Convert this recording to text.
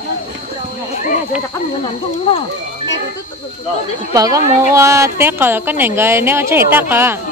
Bảo có mua té cờ có nền người nếu chơi tắc à.